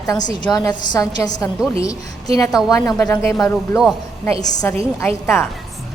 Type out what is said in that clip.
Si Jonathan Sanchez Canduli, kinatawan ng Barangay Maruglo na isa ring Aita.